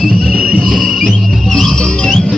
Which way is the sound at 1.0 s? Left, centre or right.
Centre.